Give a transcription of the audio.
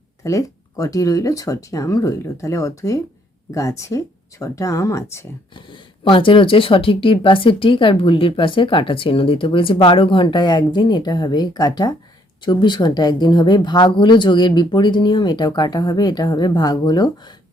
তাহলে কটি রইল? 6টি আম রইল। তাহলে অতএব গাছে 6টা আম আছে। পাঁচের হচ্ছে সঠিকটির পাশে টিক আর ভুলটির পাশে কাটা চিহ্ন দিতে বলেছে। 12 ঘন্টায় একদিন, এটা হবে কাটা। 24 ঘন্টায় একদিন হবে। ভাগ হলো যোগের বিপরীত নিয়ম, এটাও কাটা হবে, এটা হবে ভাগ হলো।